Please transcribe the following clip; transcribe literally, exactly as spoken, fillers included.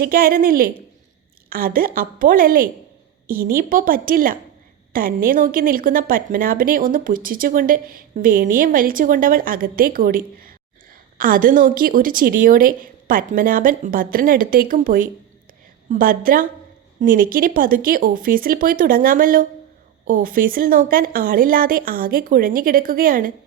ഒറ്റയ്ക്കായിരുന്നില്ലേ? അത് അപ്പോളല്ലേ, ഇനിയിപ്പോ പറ്റില്ല. തന്നെ നോക്കി നിൽക്കുന്ന പത്മനാഭനെ ഒന്ന് പുച്ഛിച്ചുകൊണ്ട് വേണിയെ വലിച്ചുകൊണ്ടവൾ അകത്തേക്കോടി. അത് നോക്കി ഒരു ചിരിയോടെ പത്മനാഭൻ ഭദ്രനടുത്തേക്കും പോയി. ഭദ്ര, നിനക്കിനി പതുക്കെ ഓഫീസിൽ പോയി തുടങ്ങാമല്ലോ. ഓഫീസിൽ നോക്കാൻ ആളില്ലാതെ ആകെ കുഴഞ്ഞു കിടക്കുകയാണ്.